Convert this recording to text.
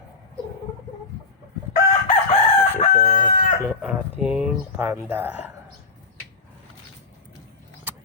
Tapos ito ng ating panda.